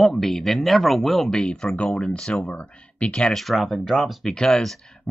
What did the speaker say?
Won't be. They never will be for gold and silver. Be catastrophic drops because